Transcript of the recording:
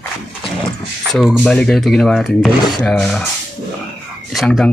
So bali ganito ginawa natin guys. Isang